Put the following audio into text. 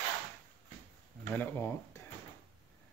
And then it won't.